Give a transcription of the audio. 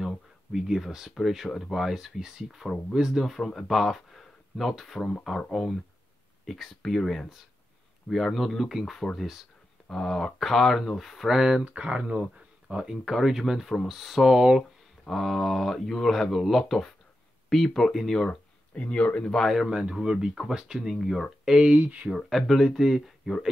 We give a spiritual advice. We seek for wisdom from above, not from our own experience. We are not looking for this carnal friend, carnal encouragement from a soul. You will have a lot of people in your environment who will be questioning your age, your ability, your